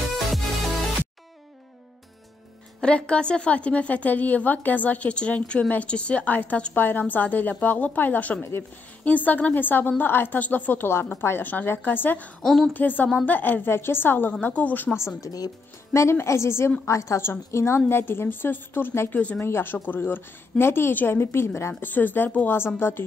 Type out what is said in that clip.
Rəqqasə Fatimə Fətəliyeva qəza keçirən köməkçisi Aytac Bayramzadə ilə bağlı paylaşım edib. Instagram hesabında Aytacla fotolarını paylaşan rəqqasə onun tez zamanda əvvəlki sağlığına qovuşmasını diləyib. Mənim əzizim Aytacım, inan nə dilim söz tutur, nə gözümün yaşı quruyur. Nə deyəcəyimi bilmirəm, sözlər boğazımda düyünlənir.